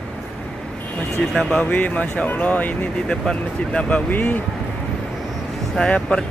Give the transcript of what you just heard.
Masjid Nabawi, Masya Allah, ini di depan Masjid Nabawi. Saya